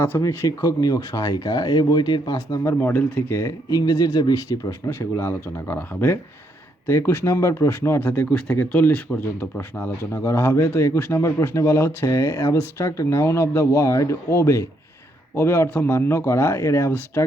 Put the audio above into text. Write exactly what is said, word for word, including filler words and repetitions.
প্রাথমিক শিক্ষক নিয়োগ সহায়িকা, এই বইটির পাঁচ নম্বর মডেল থেকে ইংরেজির যে বিশটি প্রশ্ন সেগুলো আলোচনা করা হবে। তো একুশ নম্বর প্রশ্ন, অর্থাৎ একুশ থেকে চল্লিশ পর্যন্ত প্রশ্ন আলোচনা করা হবে। তো একুশ নম্বর প্রশ্নে বলা হচ্ছে, Abstract noun of the word obey. Obey অর্থ মান্য করা, এর অ্যাবস্ট্রাক্ট।